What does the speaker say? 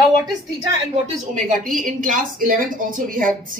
Now what is theta and what is omega t? In class 11th also we had seen.